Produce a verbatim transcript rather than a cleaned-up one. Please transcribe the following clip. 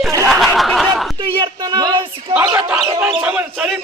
તું યાર તને હવે આગળ તારે શરીર.